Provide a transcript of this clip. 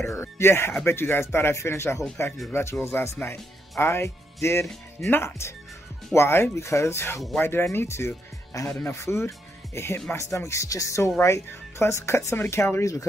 Yeah, I bet you guys thought I finished that whole package of vegetables last night. I did not. Why? Because why did I need to? I had enough food. It hit my stomach just so right. Plus, cut some of the calories because